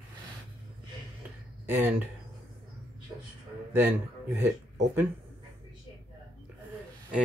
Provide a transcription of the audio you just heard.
And then you hit open.